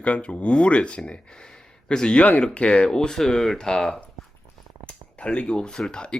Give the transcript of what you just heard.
좀 우울해지네. 그래서 이왕 이렇게 옷을 다 달리기 옷을 다.